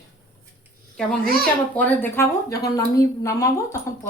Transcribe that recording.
কেমন হয়েছে আবার পরে দেখাবো, যখন আমি নামাবো তখন।